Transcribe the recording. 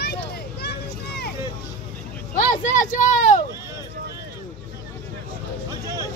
Vai, Sérgio!